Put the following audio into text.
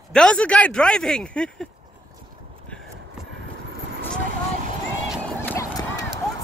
That was a guy driving.